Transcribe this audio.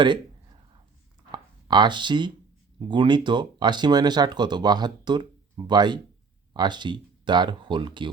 80 গুণিত 80 মাইনাস 8 কত? 72 বাই 80 তার হোল কিউব।